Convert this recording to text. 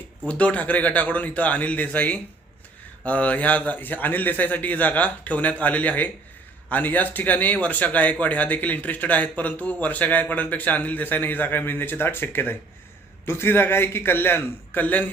उद्धव ठाकरे गटाकडून इथं अनिल देसाई ह्या अनिल देसाईसाठी ही जागा ठेवण्यात आलेली आहे. आणि याच ठिकाणी वर्षा गायकवाड ह्या देखील इंटरेस्टेड आहेत, परंतु वर्षा गायकवाडांपेक्षा अनिल देसाईंना ही जागा मिळण्याची दाट शक्यता आहे. दुसरी जागा आहे की कल्याण. कल्याण.